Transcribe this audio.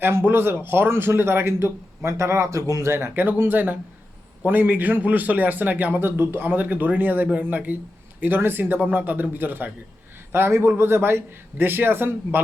অ্যাম্বুলেন্সের হর্ন শুনলে তারা কিন্তু মানে তারা রাত্রে ঘুম যায় না। কেন ঘুম যায় না? কোনো ইমিগ্রেশন পুলিশ চলে আসছে নাকি, আমাদেরকে ধরে নিয়ে যাবে নাকি, এই ধরনের চিন্তাভাবনা তাদের ভিতরে থাকে। তাই আমি বলবো যে ভাই, দেশে আছেন ভালো।